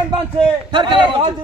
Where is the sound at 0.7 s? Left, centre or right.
Right.